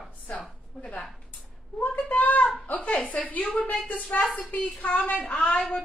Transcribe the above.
So look at that. Look at that. Okay, so if you would make this recipe, comment, I would.